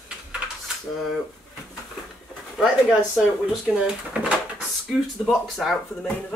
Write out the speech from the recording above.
So, right then guys, so we're just going to scoot the box out for the main event.